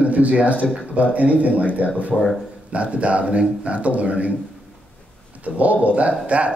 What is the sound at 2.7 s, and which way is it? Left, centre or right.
Speech, right.